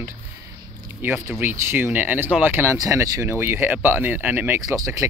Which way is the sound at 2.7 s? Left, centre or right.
Right.